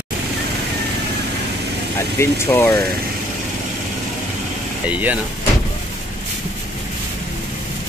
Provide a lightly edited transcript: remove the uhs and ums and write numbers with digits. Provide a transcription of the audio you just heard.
Adventure. Ayan, oh.